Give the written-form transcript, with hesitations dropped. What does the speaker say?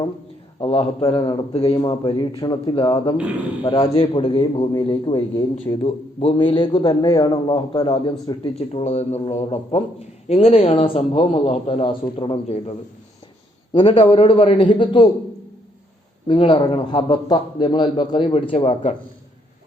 അള്ളാഹുത്താല നടത്തുകയും ആ പരീക്ഷണത്തിൽ ആദം പരാജയപ്പെടുകയും ഭൂമിയിലേക്ക് വരികയും ചെയ്തു. ഭൂമിയിലേക്ക് തന്നെയാണ് അള്ളാഹുത്താല ആദ്യം സൃഷ്ടിച്ചിട്ടുള്ളത് എന്നുള്ളതോടൊപ്പം എങ്ങനെയാണ് ആ സംഭവം അള്ളാഹുത്താല ആസൂത്രണം ചെയ്തത്. എന്നിട്ട് അവരോട് പറയുന്നത് ഹിബിത്തു, നിങ്ങൾ ഇറങ്ങണം. ഹബത്ത, നമ്മൾ അൽ ബക്കറി പഠിച്ച വാക്കാണ്.